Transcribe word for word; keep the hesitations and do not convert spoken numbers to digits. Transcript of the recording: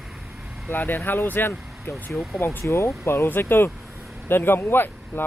Là đèn halogen kiểu chiếu có bóng chiếu projector. Đèn gầm cũng vậy, là.